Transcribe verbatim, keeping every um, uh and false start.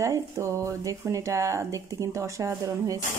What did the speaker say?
তো দেখুন, এটা দেখতে কিন্তু অসাধারণ হয়েছে।